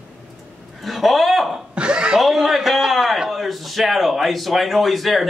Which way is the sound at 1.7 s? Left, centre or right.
Centre.